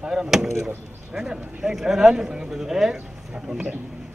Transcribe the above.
అట్లుంటే.